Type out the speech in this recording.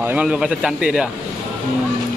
Memang luar biasa cantik dia.